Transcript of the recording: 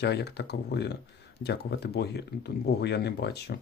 Як такової, дякувати Богу, я не бачу.